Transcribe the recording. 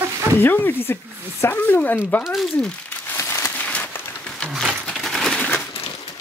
Junge, diese Sammlung an Wahnsinn.